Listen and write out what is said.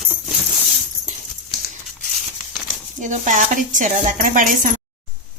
ఏదో పేపర్ ఇచ్చారు, అది అక్కడే పడేసాను.